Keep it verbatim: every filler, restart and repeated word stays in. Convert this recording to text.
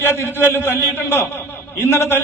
തിരിച്ചു തല്ലും. തല്ലിയിട്ടുണ്ടോ? ഇന്നലെ തല്ലി.